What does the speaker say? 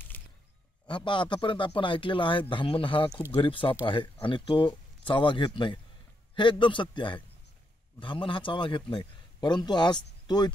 हा पहा, आतापर्यंत आपण ऐकलेलं आहे धामण हा खूप गरीब साप आहे आणि तो चावा घेत नाही, हे एकदम सत्य आहे. धामण हा चावा घेत नाही, परंतु आज तो.